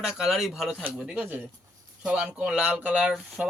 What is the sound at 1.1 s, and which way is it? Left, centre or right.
Speech, right.